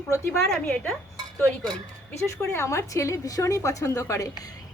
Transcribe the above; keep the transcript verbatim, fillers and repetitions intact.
প্রতিবার আমি এটা তৈরি করি, বিশেষ করে আমার ছেলে ভীষণই পছন্দ করে।